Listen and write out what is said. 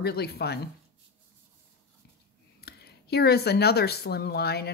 Really fun. Here is another slimline, and